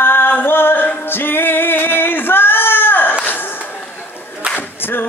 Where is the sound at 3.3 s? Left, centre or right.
Left.